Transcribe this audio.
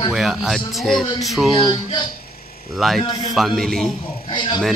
We are at True Light Family.